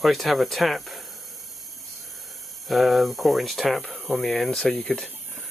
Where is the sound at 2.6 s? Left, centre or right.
Centre.